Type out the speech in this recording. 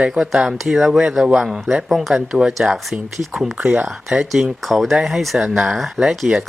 ๆก็ตามที่ระแวดระวังและป้องกันตัวจากสิ่งที่คลุมเครือ แท้จริงเขาได้ให้ศาสนาและเกียรติ